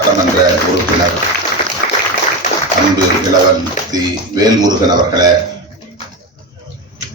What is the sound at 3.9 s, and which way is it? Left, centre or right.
A man's voice, centre.